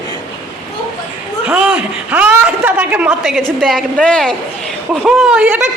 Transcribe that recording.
হ্যাঁ হ্যাঁ, দাদাকে মারতে গেছে, দেখ দেখ। ও এটা।